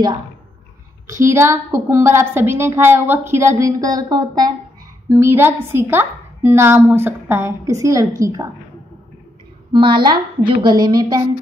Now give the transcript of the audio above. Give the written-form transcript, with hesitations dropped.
खीरा, खीरा कुकुम्बर आप सभी ने खाया होगा, खीरा ग्रीन कलर का होता है। मीरा किसी का नाम हो सकता है, किसी लड़की का। माला जो गले में पहनते।